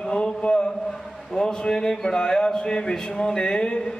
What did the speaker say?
روپ اس ویلے بنایا سی وشنو نے۔